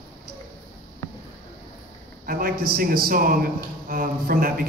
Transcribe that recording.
I'd like to sing a song from that beginning.